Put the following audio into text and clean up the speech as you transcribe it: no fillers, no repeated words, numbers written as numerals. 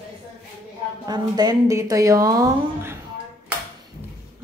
And then, dito yung